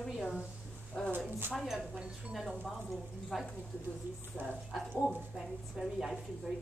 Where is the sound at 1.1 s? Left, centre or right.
Right.